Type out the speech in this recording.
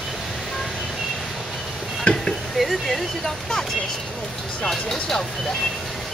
但是就讲大钱是不用付，小钱是要付的。